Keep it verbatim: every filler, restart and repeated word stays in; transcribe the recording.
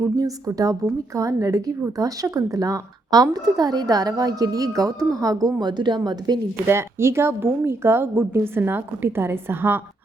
Good news ಕೊಟ್ಟ ಭೂಮಿಕಾ, ನಡುಗಿ ಹೋದ ಶಕುಂತಲಾ. ಅಮೃತಧಾರೆ ಧಾರಾವಾಹಿಯಲ್ಲಿ ಗೌತಮ್ ಹಾಗೂ ಮಧುರ ಮದುವೆ ನಿಂತಿದೆ. ಈಗ ಭೂಮಿಕಾ ಗುಡ್ ನ್ಯೂಸ್ ಅನ್ನ ಕೊಟ್ಟಿದ್ದಾರೆ ಸಹ.